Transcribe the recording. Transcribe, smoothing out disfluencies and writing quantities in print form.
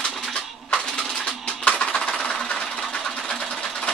(no speech)